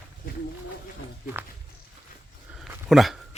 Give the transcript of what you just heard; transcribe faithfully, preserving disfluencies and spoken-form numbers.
พุ่นน่ะ